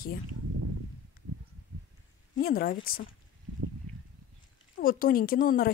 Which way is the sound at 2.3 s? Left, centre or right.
Left.